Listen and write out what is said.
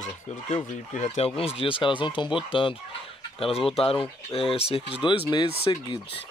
Pelo que eu vi, porque já tem alguns dias que elas não estão botando. Elas botaram cerca de 2 meses seguidos.